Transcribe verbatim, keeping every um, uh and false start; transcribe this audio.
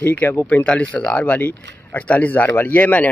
ठीक है, वो पैंतालीस हज़ार वाली, अड़तालीस हज़ार वाली, ये मैंने।